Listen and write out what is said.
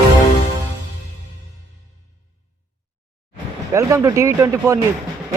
Welcome to TV24 news.